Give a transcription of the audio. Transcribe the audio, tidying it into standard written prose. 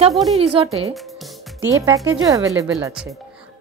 সীতাবড়ি রিসর্টে day প্যাকেজও available আছে।